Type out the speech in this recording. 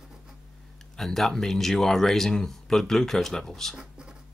And that means you are raising blood glucose levels.